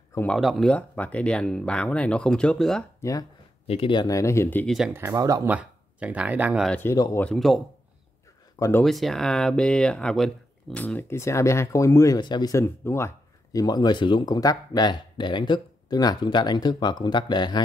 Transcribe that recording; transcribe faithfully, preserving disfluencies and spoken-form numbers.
Không báo động nữa và cái đèn báo này nó không chớp nữa nhé. Thì cái đèn này nó hiển thị cái trạng thái báo động mà trạng thái đang ở chế độ chống trộm. Còn đối với xe a bê, à quên, cái xe a bê hai không hai mươi và xe Vision đúng rồi, thì mọi người sử dụng công tắc đề để đánh thức, tức là chúng ta đánh thức vào công tắc đề hai.